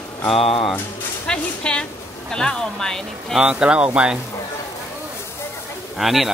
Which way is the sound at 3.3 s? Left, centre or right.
Centre.